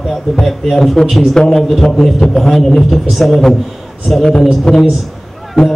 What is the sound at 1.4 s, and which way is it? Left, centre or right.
A man's voice, centre.